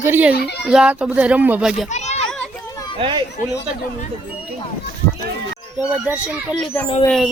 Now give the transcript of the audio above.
કરીએ. આ તો બધા રમવા ભાગ્યા. તો હવે દર્શન કરી લીધા ને હવે.